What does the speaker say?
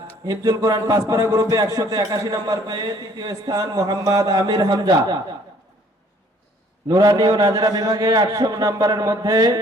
হিফজুল কোরআন পাঁচপাড়া গ্রুপে 181 নম্বর পেয়ে তৃতীয় স্থান মোহাম্মদ আমির হামজা। নুরানি ও নাজরা বিভাগে 800 নম্বরের মধ্যে।